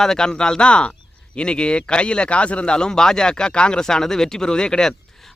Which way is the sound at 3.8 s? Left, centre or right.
Centre.